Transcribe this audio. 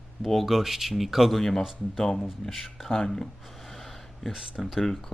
Błogości, nikogo nie ma w domu, w mieszkaniu. Jestem tylko